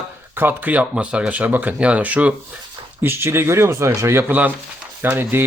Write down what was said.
katkı yapması arkadaşlar. Bakın yani şu işçiliği görüyor musunuz arkadaşlar? Yapılan yani.